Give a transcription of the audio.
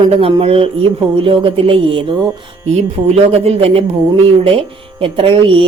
നമ്മൾ ഈ ഭൂലോകത്തിലെ ഈ ഭൂലോകത്തിൽ തന്നെ ഭൂമിയുടെ എത്രയോ